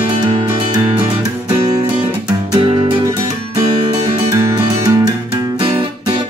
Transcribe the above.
(no speech)